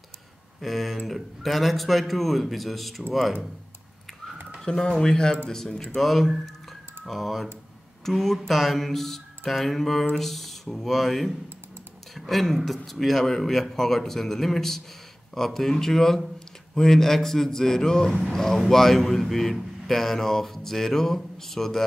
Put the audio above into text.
and tan x by 2 will be just y. So now we have this integral 2 times tan inverse y, and we have forgot to send the limits of the integral. When x is 0, y will be tan of 0, so that